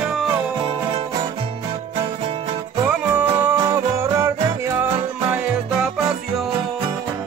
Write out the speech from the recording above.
¿Cómo borrar de mi alma esta pasión?